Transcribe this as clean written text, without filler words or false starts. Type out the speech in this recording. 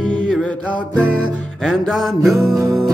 Hear it out there, and I know.